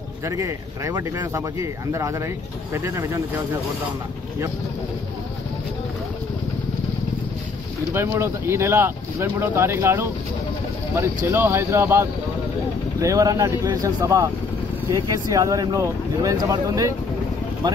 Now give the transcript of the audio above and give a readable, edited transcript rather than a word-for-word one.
జరిగే driver declaration సభకి అందరూ హాజరై పెద్ద ఎత్తున విజయవంతం చేయవలసిందిగా కోరుతా ఉన్నా. ఈ నెల 23వ తారీఖు నాడు మరి చలో హైదరాబాద్ డ్రైవర్ అన్న డిక్లరేషన్ సభ కేకేసీ ఆధ్వర్యంలో నిర్వహించబడుతుంది. మరి.